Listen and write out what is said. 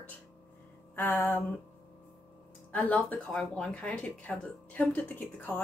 I love the cow one. I'm kind of tempted to keep the cow.